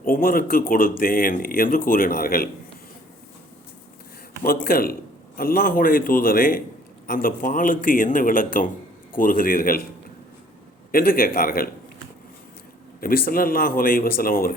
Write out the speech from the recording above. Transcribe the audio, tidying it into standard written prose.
உமருக்கு கொடுத்தேன் என்று கூறினார்கள். மக்கள், அல்லாஹுடைய தூதரே, அந்த பாலுக்கு என்ன விளக்கம் கூறுகிறீர்கள் என்று கேட்டார்கள். நபி ஸல்லல்லாஹு அலைஹி வஸல்லம் அவர்கள்.